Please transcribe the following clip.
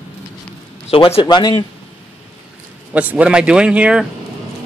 So what's it running? What am I doing here?